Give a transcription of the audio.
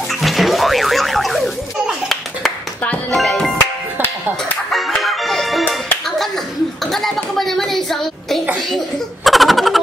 Talo na, guys. Ang kalaban ko ba naman ay isang ting-ting?